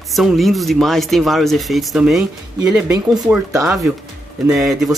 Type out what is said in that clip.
São lindos demais, tem vários efeitos também. E ele é bem confortável, né, de você.